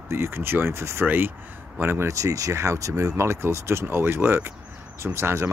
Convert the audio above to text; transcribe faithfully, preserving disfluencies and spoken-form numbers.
that you can join for free when I'm gonna teach you how to move molecules. Doesn't always work. Sometimes I'm